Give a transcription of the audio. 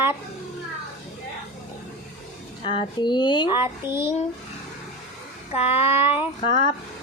Ating ating ka kap.